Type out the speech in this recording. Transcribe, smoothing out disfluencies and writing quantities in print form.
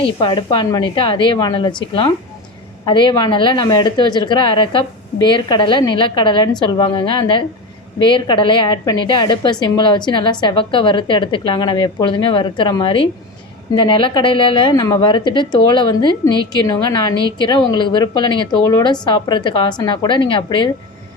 இப்போ அடுப்பு ஆன் பண்ணிவிட்டு அதே வாணல் வச்சுக்கலாம். அதே வாணலில் நம்ம எடுத்து வச்சுருக்கிற அரை கப் வேர்க்கடலை, நிலக்கடலைன்னு சொல்லுவாங்கங்க, அந்த வேர்க்கடலையை ஆட் பண்ணிவிட்டு அடுப்பை சிம்மில் வச்சு நல்லா செவக்க வறுத்து எடுத்துக்கலாங்க. நம்ம எப்பொழுதுமே வறுக்கிற மாதிரி இந்த நிலக்கடலையில் நம்ம வறுத்துட்டு தோலை வந்து நீக்கிடணுங்க. நான் நீக்கிறேன். உங்களுக்கு விருப்பம் இல்லை, நீங்கள் தோலோடு சாப்பிட்றதுக்கு ஆசைனா கூட நீங்கள் அப்படியே.